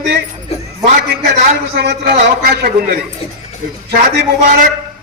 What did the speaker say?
మాకు ఇంకా 4 సంవత్సరాల అవకాశం ఉన్నది. షాదీ ముబారక్.